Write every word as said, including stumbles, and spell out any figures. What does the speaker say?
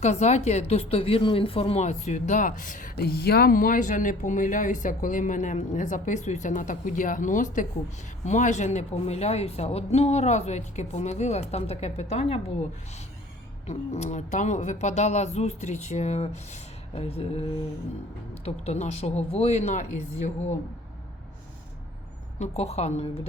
Сказати достовірну інформацію. Да, я майже не помиляюся, коли мене записуються на таку діагностику. Майже не помиляюся. Одного разу я тільки помилилась, там таке питання було. М, Там випадала зустріч, е, е, тобто нашого воїна із його, ну, коханою.